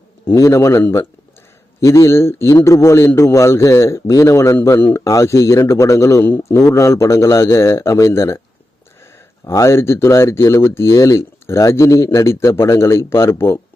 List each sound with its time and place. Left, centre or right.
0.3 s speech: left
9.4 s speech: left